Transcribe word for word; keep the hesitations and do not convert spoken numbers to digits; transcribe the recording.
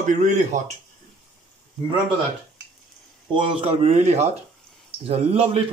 Be really hot. Remember that. Oil's got to be really hot. It's a lovely.